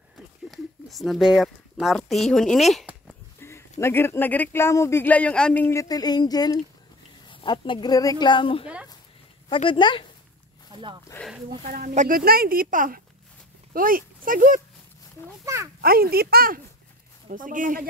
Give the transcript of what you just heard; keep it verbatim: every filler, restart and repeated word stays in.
Snabet, martihon ini. Nag nagreklamo bigla yung aming little angel. At nagrereklamo. Pagod na? Hala, iwan ka lang. Pagod na, hindi pa. Uy, sagot! Hindi pa. Ay, hindi pa. O, sige.